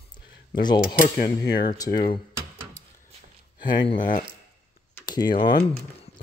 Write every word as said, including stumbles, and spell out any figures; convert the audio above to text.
There's a little hook in here to hang that key on.